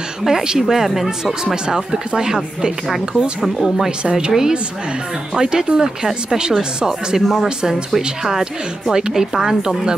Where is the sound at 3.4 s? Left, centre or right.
Centre.